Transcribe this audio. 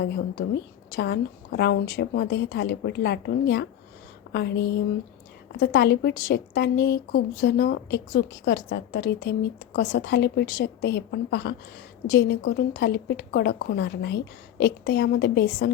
घेऊन तुम्ही छान राऊंड शेपमध्ये हे थालीपीठ लाटून घ्या. आणि आता थालीपीठ शेकताना खूप जणं एक चुकी करतात, तर इथे मी कसं थालीपीठ शेकते हे पण पहा, जेणेकरून थालीपीठ कडक होणार नाही. एक तर यामध्ये बेसन.